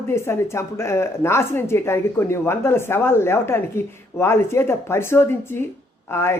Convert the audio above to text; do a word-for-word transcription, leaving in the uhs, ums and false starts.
భారతదేశాన్ని చంప నాశనం చేయడానికి, కొన్ని వందల శవాలు లేవటానికి వాళ్ళ చేత పరిశోధించి ఆ.